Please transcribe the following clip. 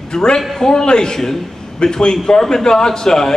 Direct correlation between carbon dioxide.